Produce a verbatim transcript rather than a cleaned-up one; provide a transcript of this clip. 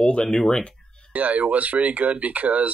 Old and new rink. Yeah, it was really good because